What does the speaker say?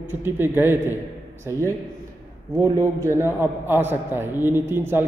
छुट्टी पे गए थे, सही है, वो लोग जो है ना अब आ सकता है, यानी 3 साल।